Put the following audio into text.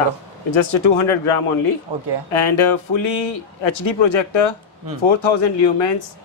Just 200 gram only. Okay. And fully HD projector, 4000 lumens.